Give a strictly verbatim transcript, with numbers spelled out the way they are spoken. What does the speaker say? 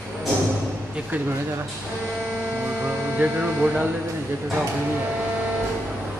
एक જ મિનિટ જરા, जनरेटर में बोर्ड डाल देते ना, जनरेटर का नहीं।